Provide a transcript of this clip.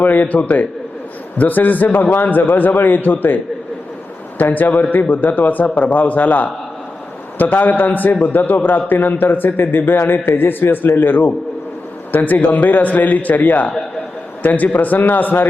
येत होते, जसे जसे भगवान जवळजवळ येत होते, त्यांच्यावरती बुद्धत्वाचा प्रभाव झाला. तथागतांचे बुद्धत्व प्राप्तीनंतरचे ते दिव्य आणि तेजस्वी असलेले रूप, त्यांची गंभीर असलेली चर्या, त्यांची प्रसन्न असणारी.